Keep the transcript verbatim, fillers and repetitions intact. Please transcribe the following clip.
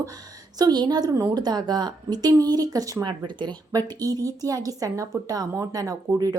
So ಏನಾದರೂ ನೋಡಿದಾಗ ಮಿತಿ ಮೀರಿ ಖರ್ಚು ಮಾಡಿಬಿಡ್ತೀರಿ. ಬಟ್ ಈ ರೀತಿಯಾಗಿ ಸಣ್ಣ ಪುಟ್ಟ ಅಮೌಂಟ್ನ ನಾವು ಕೂಡಿಡೋ.